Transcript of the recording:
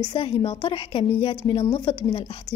يساهم طرح كميات من النفط من الاحتياطي.